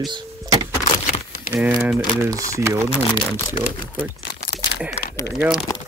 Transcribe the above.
And it is sealed. Let me unseal it real quick. There we go.